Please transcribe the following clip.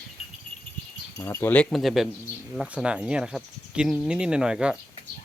หมาตัวเล็กมันจะเป็นลักษณะอย่างเงี้ยนะครับ กินนิดๆหน่อยๆก็